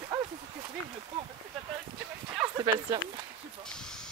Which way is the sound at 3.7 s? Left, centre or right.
Centre.